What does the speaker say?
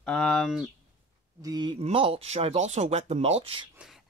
The mulch, I've also wet the mulch,